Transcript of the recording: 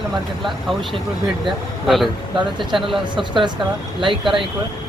मार्केटला अवश्य एक वेळ भेट द्या. दादाच्या चॅनलला सबस्क्राईब करा, लाईक करा एक वेळ.